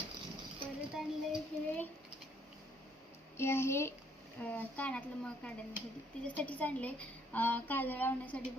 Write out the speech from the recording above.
परत आणले हे, हे आहे कानातलं मळ काढण्यासाठी, त्याच्यासाठीच आणले. काजळ लावण्यासाठी.